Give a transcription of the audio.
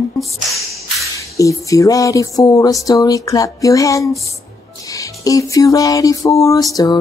If you're ready for a story, clap your hands. If you're ready for a story.